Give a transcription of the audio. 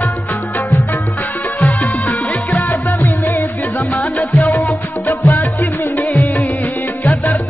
اقرار د مینې د زمانه کو، د پاکې مینې قدر.